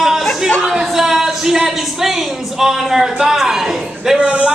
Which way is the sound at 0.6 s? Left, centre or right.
Centre.